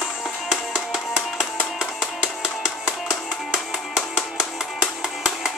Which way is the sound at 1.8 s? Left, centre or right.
Centre.